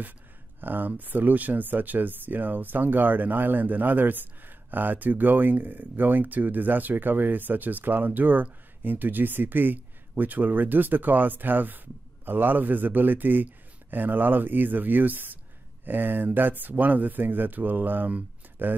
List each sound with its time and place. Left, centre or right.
0.6 s speech: right